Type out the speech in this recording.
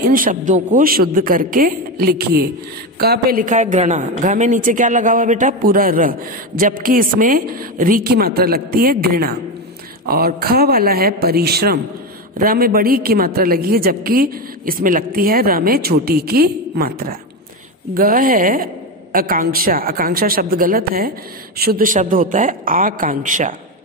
इन शब्दों को शुद्ध करके लिखिए। क पे लिखा है घृणा, घ में नीचे क्या लगा हुआ बेटा? पूरा र, जबकि इसमें री की मात्रा लगती है घृणा। और ख वाला है परिश्रम, र में बड़ी की मात्रा लगी है जबकि इसमें लगती है र में छोटी की मात्रा। ग है आकांक्षा, आकांक्षा शब्द गलत है, शुद्ध शब्द होता है आकांक्षा।